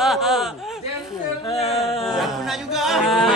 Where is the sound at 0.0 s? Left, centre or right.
Centre.